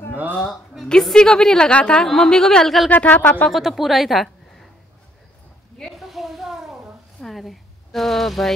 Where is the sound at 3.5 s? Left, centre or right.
Centre.